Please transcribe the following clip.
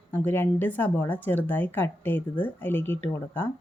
നമുക്ക് 2 സബോള ചെറുതായി കട്ട് ചെയ്തത് അതിലേക്ക് ഇട്ട് കൊടുക്കാം.